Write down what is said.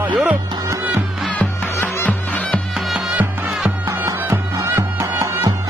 Yürü.